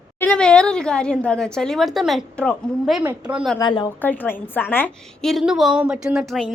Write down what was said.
പിന്നെ വേറൊരു കാര്യം എന്താണെന്ന് വെച്ചാൽ ഇവിടുത്തെ മെട്രോ, മുംബൈ മെട്രോ എന്ന് പറഞ്ഞാൽ ലോക്കൽ ട്രെയിൻസാണ്. ഇരുന്ന് പോകാൻ പറ്റുന്ന ട്രെയിൻ.